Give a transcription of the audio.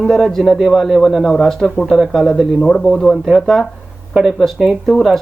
ಸುಂದರ ಜಿನ ದೇವಾಲಯವನ್ನು ನಾವು ರಾಷ್ಟ್ರಕೂಟರ ಕಾಲದಲ್ಲಿ ನೋಡಬಹುದು ಅಂತ ಹೇಳ್ತಾ, ಕಡೆ ಪ್ರಶ್ನೆ ಇತ್ತು.